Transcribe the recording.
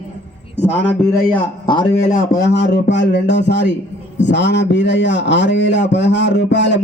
సాన బీరయ్య 6016 రూపాయలు రెండోసారి. సాన బీరయ్య 6016 రూపాయలు.